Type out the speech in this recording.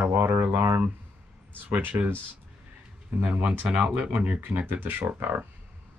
Water alarm, switches, and then 110 outlet when you're connected to shore power.